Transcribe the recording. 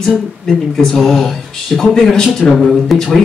선배님께서 이제 컴백을 하셨더라고요. 근데 저희.